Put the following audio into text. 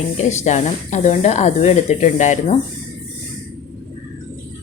ഭയങ്കര ഇഷ്ടമാണ്. അതുകൊണ്ട് അതും എടുത്തിട്ടുണ്ടായിരുന്നു.